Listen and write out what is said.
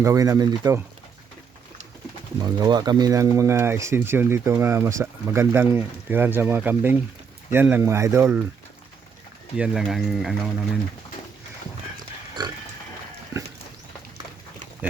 Gawin namin dito. Magawa kami ng mga extension dito nga magandang tirahan sa mga kambing. Yan lang mga idol. Yan lang ang ano namin.